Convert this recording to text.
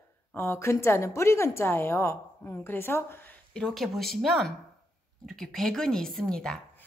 근자는 뿌리 근자예요. 그래서 이렇게 보시면 이렇게 괴근이 있습니다.